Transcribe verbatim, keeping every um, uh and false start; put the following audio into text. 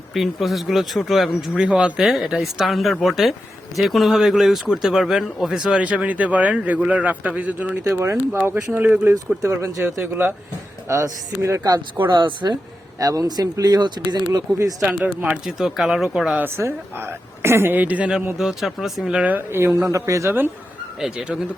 Print প্রসেসগুলো ছোট এবং ঝুড়ি হওয়াতে এটা স্ট্যান্ডার্ড বটে। যে কোনোভাবে এগুলো ইউজ করতে পারবেন, অফিস ওয়ার হিসেবে নিতে পারেন, regular rough tough ইউজের জন্য নিতে পারেন বা অকেশনালি এগুলো ইউজ করতে পারবেন, যেহেতু এগুলা সিমিলার কাজ করা আছে এবং সিম্পলি হচ্ছে ডিজাইনগুলো খুবই স্ট্যান্ডার্ড, মার্জিত কালারও করা আছে। আর এই ডিজাইনের মধ্যে হচ্ছে আপনারা সিমিলার এই ওড়নাটা পেয়ে যাবেন। এই যে এটাও কিন্তু।